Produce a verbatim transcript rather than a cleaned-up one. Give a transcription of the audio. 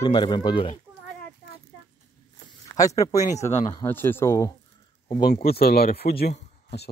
Plimbare prin pădure. Hai spre Poieniță, Dana. Aici este o, o băncuță la refugiu. Așa.